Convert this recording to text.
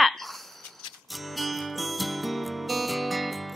That.